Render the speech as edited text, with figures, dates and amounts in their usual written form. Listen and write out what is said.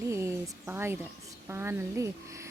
Spa ಇದೆ. ಸ್ಪಾನಲ್ಲಿ.